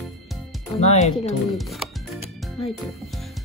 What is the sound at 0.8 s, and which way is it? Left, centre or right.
Speech, left.